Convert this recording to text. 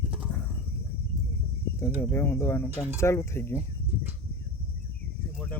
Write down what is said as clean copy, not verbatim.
તો જો ભેહું દોવાનું કામ ચાલુ થઈ ગયું.